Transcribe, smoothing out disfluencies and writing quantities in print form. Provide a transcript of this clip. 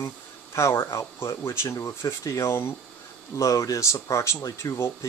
power output, which into a 50 ohm load is approximately 2 volt peak.